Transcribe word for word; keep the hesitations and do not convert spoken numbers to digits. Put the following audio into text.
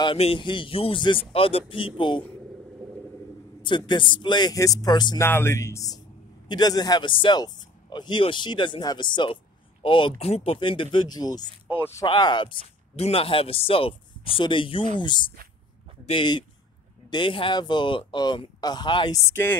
I mean, he uses other people to display his personalities. He doesn't have a self, or he or she doesn't have a self, or a group of individuals or tribes do not have a self. So they use, they, they have a, um, a high scan.